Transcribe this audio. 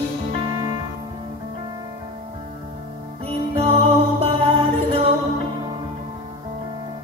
Ain't nobody know.